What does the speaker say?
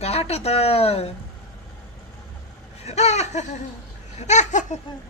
काटता।